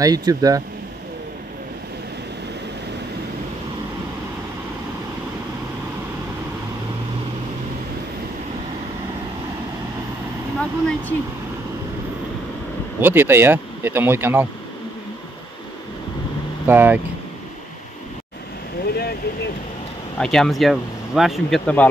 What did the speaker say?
На YouTube, да. Не могу найти. Вот это я, это мой канал. Так. Akamizga vashum katta baliq.